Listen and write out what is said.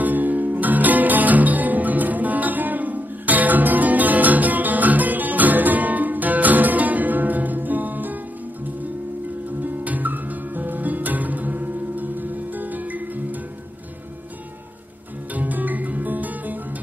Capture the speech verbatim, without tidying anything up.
(no speech)